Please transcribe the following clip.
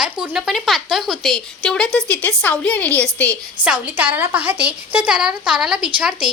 पूर्णपणे पातळ होते. तेवढ्यातच तिथे सावली आलेली असते. सावली ताराला पाहते तर ताराला विचारते.